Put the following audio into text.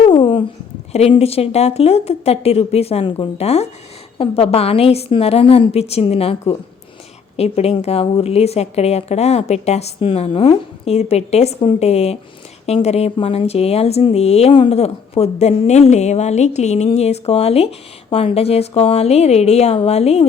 2 చిటాకులు 30 rupees అనుకుంటా. బాగానే ఇస్తున్నారని అనిపించింది నాకు. ఇప్పుడు ఇంకా ఉర్లీస్ ఎక్కడి అక్కడ పెట్టేస్తున్నాను. ఇది పెట్టేసుకుంటే ఇంకా రేపు మనం చేయాల్సింది ఏం ఉండదు. పొద్దున్నే లేవాలి, క్లీనింగ్ చేసుకోవాలి, వంట చేసుకోవాలి, రెడీ అవ్వాలి.